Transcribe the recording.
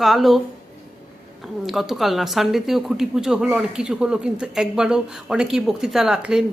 গতকাল না, সানডেতেও খুঁটি পুজো হলো, অনেক কিছু হলো, কিন্তু একবারও অনেকেই বক্তৃতা রাখলেন।